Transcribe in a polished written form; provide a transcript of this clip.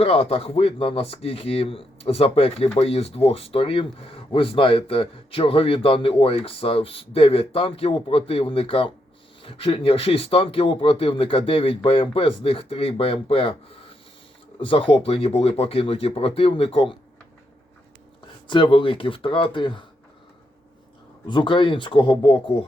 Втратах видно, наскільки запеклі бої з двох сторін. Ви знаєте, чергові дані Орікса: 9 танків у противника, 6 танків у противника, 9 БМП, з них 3 БМП захоплені були, покинуті противником. Це великі втрати. З українського боку.